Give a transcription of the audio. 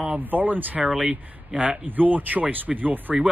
Voluntarily your choice with your free will.